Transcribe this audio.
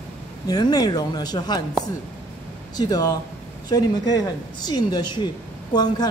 你的内容呢是汉字，记得哦。所以你们可以很近的去观看。